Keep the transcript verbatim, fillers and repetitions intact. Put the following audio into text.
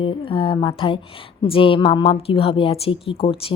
মাথায় যে মাম্মাম কীভাবে আছে, কি করছে।